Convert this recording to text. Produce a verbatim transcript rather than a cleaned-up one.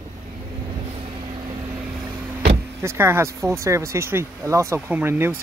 This car has full service history. It'll also come with a new